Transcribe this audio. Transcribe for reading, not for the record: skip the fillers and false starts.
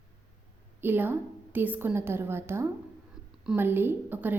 ఇలా తీసుకున్న తర్వాత మళ్ళీ ఒక